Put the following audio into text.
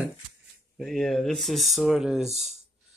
But yeah, this is sort of.